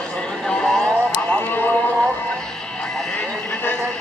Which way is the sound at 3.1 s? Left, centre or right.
Left.